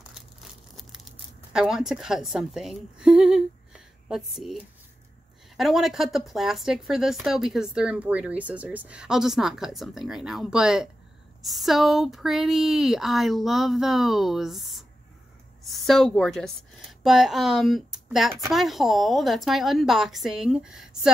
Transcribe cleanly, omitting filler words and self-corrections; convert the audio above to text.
I want to cut something. Let's see. I don't want to cut the plastic for this though, because they're embroidery scissors. I'll just not cut something right now, but so pretty. I love those. So gorgeous. But that's my haul. That's my unboxing. So.